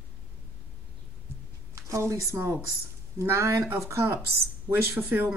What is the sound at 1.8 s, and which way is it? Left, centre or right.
Speech, right.